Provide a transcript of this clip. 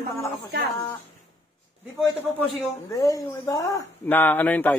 Mga nakapos na. Di po, ito po, bossing oh. Hindi, yung iba. Na ano yun tayo?